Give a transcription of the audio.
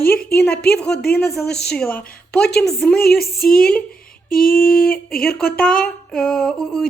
Їх і на півгодини залишила. Потім змию сіль і гіркота.